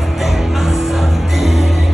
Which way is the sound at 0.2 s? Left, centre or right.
Centre.